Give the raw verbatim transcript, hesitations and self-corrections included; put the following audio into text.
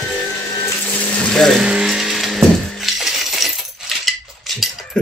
Okay.